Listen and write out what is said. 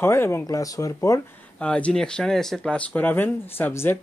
হয় এবং ক্লাস হওয়ার পর যিনি এক্সটার্নাল এসে ক্লাস করাবেন সাবজেক্ট।